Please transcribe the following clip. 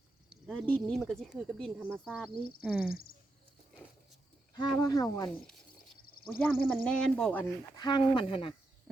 แล้วดินนี่มันก็สิคือกับดินธรรมชาตินี่ ถ้าว่าเฮาอันบ่ย่ำให้มันแน่นบ่อันทั่งมันหั่นน่ะ